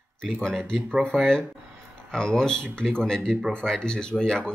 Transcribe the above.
Click on edit profile, and once you click on edit profile, this is where you are going.